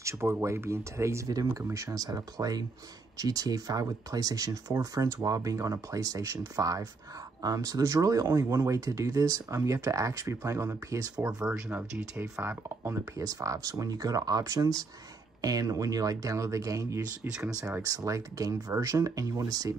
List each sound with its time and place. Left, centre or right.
0.0 s speech: right
10.9 s speech: right
12.4 s speech: right
13.2 s speech: right